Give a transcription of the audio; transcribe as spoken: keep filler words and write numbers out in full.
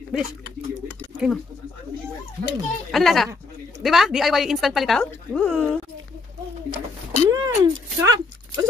Bilis. Kain mo. Ano lasa? Di ba? D I Y instant palitaw? Woo! Mmm! Sarap!